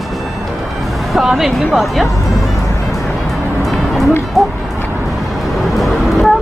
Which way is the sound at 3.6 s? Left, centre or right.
Centre.